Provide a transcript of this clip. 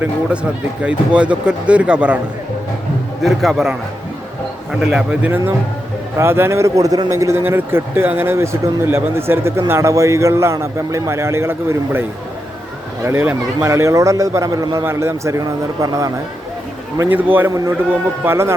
കൂടെ ശ്രദ്ധിക്കുക. ഇതുപോലെ ഇതൊക്കെ ഇതൊരു കബറാണ്, ഇതൊരു കബറാണ്, കണ്ടില്ലേ? അപ്പോൾ ഇതിനൊന്നും പ്രാധാന്യം അവർ കൊടുത്തിട്ടുണ്ടെങ്കിൽ ഇതിങ്ങനെ ഒരു കെട്ട് അങ്ങനെ വെച്ചിട്ടൊന്നുമില്ല. അപ്പോൾ എന്താ വെച്ചാൽ ഇതൊക്കെ നടവഴികളിലാണ്. അപ്പോൾ നമ്മൾ ഈ മലയാളികളൊക്കെ വരുമ്പോഴേ, മലയാളികൾ, നമുക്ക് മലയാളികളോടല്ല ഇത് പറയാൻ പറ്റുള്ളൂ, നമ്മൾ മലയാളി സംസാരിക്കണമെന്ന് പറഞ്ഞതാണ്. നമ്മളിനി ഇതുപോലെ മുന്നോട്ട് പോകുമ്പോൾ പല